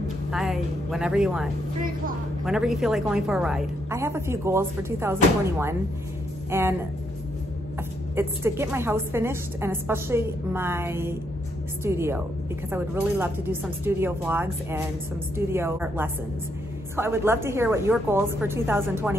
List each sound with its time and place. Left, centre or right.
0.3 s speech: centre
1.8 s speech: right
2.4 s a woman's voice: centre
6.5 s a woman's voice: centre
8.2 s a woman's voice: centre